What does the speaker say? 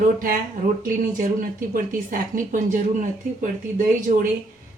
પરોઠા, રોટલીની જરૂર નથી પડતી, શાકની પણ જરૂર નથી પડતી. દહીં જોડે.